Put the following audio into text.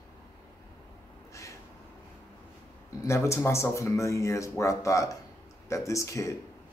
Never to myself in a million years where I thought that this kid